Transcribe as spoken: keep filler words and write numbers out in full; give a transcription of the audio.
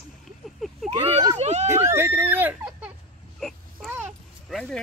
Get it, get it, take it over there. Right there.